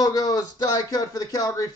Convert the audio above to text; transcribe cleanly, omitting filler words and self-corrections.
Logos die cut for the Calgary